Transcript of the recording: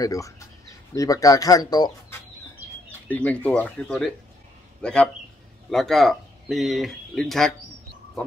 ให้ดู มีปากกาข้างโต๊ะ อีกหนึ่งตัวคือตัวนี้ นะครับ แล้วก็มีลิ้นชัก